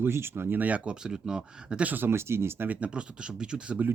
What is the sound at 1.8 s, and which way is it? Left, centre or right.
Speech, right.